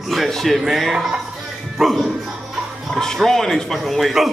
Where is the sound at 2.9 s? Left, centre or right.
Centre.